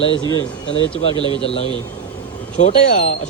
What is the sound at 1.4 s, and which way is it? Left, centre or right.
Speech, left.